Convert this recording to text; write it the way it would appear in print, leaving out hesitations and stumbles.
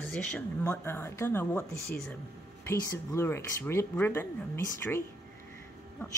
Position. I don't know what this is, a piece of Lurex ribbon, a mystery. Not